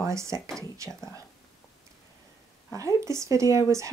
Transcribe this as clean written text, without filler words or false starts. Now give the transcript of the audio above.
bisect each other. I hope this video was